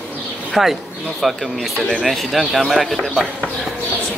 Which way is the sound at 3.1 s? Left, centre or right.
Centre.